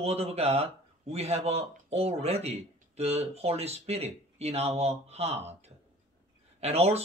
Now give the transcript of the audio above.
Word of God, we have already the Holy Spirit in our heart. And also